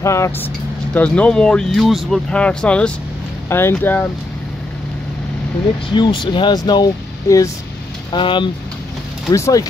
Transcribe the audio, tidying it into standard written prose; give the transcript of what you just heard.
Parts. There's no more usable parts on it, and the next use it has now is recycling.